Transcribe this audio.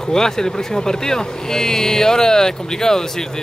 ¿Jugás en el próximo partido? Y ahora es complicado decirte.